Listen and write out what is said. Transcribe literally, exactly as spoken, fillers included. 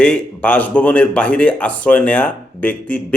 এই বাসভবনের বাহিরে আশ্রয় নেয়া ব্যক্তি।